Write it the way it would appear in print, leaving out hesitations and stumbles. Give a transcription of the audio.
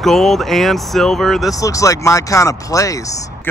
Gold and silver. This looks like my kind of place.